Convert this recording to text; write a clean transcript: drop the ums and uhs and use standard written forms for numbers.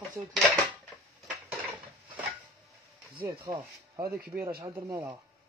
35. زيد خا هذه كبيرة شحال درنا لها؟